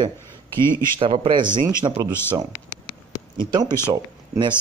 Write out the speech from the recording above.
que estava presente na produção. Então, pessoal, nessa